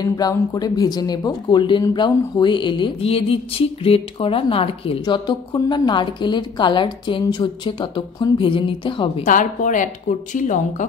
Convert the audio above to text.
Brown করে ভেজে নেব। গোল্ডেন ব্রাউন হয়ে এলে দিয়ে দিচ্ছি গ্রেট করা নারকেল। যতক্ষণ না নারকেলের কালার চেঞ্জ হচ্ছে ততক্ষণ ভেজে নিতে হবে। তারপর অ্যাড করছি লঙ্কা।